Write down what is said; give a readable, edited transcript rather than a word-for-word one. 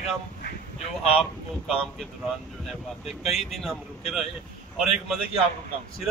हम जो आपको काम के दौरान जो है वो आते, कई दिन हम रुके रहे। और एक मज़े की आपको बताऊँ, सिर्फ।